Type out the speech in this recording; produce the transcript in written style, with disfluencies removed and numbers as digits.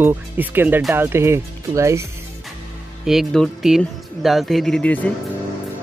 इसके अंदर डालते हैं। तो गाइस 1 2 3 डालते हैं धीरे धीरे से।